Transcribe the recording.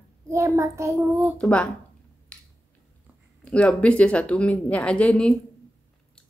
Ya, makan ini. Coba. Udah habis dia satu mie-nya aja ini.